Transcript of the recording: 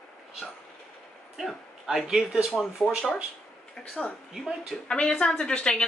So, yeah. I give this one 4 stars. Excellent. You might too. I mean, it sounds interesting.